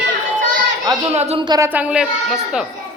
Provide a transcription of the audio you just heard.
अजून अजून करा चांगले मस्त.